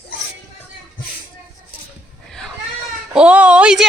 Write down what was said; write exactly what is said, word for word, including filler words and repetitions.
ও ওই যে।